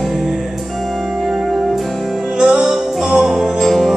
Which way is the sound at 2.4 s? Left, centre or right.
Centre.